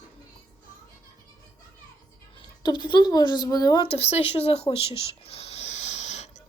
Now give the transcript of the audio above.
Тобто тут можеш збудувати все, що захочеш.